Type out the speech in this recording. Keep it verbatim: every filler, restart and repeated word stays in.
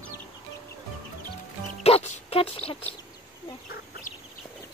Catch, catch, catch.